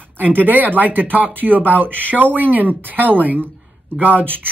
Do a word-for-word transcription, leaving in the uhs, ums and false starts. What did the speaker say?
And today I'd like to talk to you about showing and telling God's